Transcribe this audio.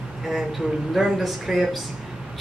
And to learn the scripts.